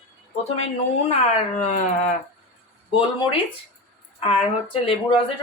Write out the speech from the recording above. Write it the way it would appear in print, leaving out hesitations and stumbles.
প্রথমে নুন আর গোলমরিচ আর হচ্ছে লেবু রসের।